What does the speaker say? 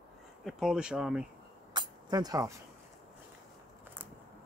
A Polish army. Tent half.